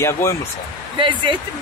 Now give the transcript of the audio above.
Niyə qoymursan? Vəziyyətim.